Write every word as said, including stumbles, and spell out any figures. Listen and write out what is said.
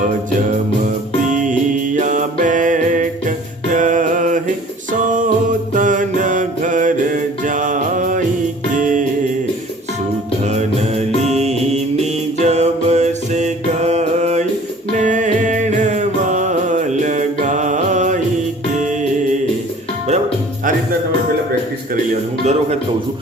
જમ પિયા બેઠ રહે સોતન ઘર જાઈ કે, સુધન લીની જબ સે ગઈ નેણવા લગાઈ કે. બરાબર, આ રીતના તમે પહેલાં પ્રેક્ટિસ કરી લેવાની. હું દર વખત કહું છું.